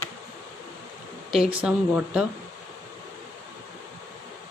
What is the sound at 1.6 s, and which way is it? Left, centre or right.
Speech, centre.